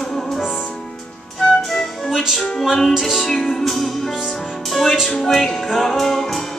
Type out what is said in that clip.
Which one to choose, which way to go?